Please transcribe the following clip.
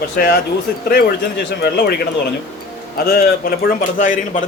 പക്ഷേ ആ ജ്യൂസ് ഇത്രയും ഒഴിച്ചതിന് ശേഷം വെള്ളം ഒഴിക്കണമെന്ന് പറഞ്ഞു. അത് പലപ്പോഴും പല സാഹചര്യങ്ങളും പല.